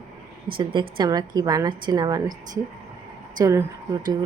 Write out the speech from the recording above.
এসে দেখছে আমরা কি বানাচ্ছি না বানাচ্ছি। চলুন রুটিগুলো।